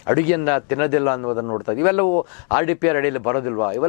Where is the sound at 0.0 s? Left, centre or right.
Centre.